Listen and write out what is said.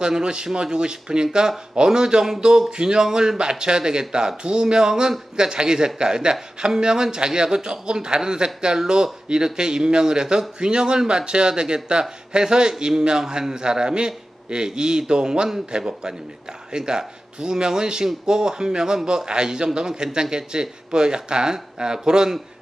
관으로 심어주고 싶으니까 어느 정도 균형을 맞춰야 되겠다. 두 명은 그러니까 자기 색깔, 근데 한 명은 자기하고 조금 다른 색깔로 이렇게 임명을 해서 균형을 맞춰야 되겠다 해서 임명한 사람이 이동원 대법관입니다. 그러니까 두 명은 신고 한 명은 뭐, 아, 이 정도면 괜찮겠지. 뭐 약간 그런.